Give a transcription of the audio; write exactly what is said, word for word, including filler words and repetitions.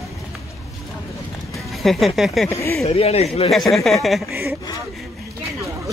சரியான எக்ஸ்பிளனேஷன்.